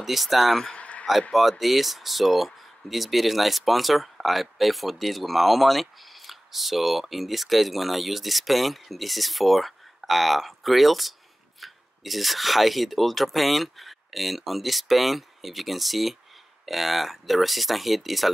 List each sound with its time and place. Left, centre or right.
0.0 s speech: centre
0.7 s a sound: left
1.3 s speech: centre